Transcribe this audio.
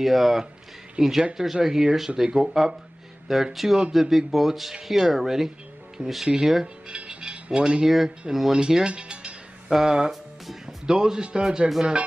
The injectors are here, so they go up. There are two of the big bolts here already. Can you see here? One here and one here. Those studs are gonna